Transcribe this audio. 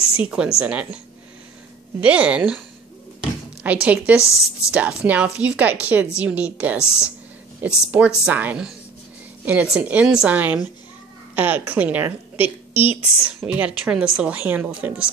Sequins in it. Then I take this stuff. Now, if you've got kids, you need this. It's Sportzyme, and it's an enzyme cleaner that eats. We got to turn this little handle thing, this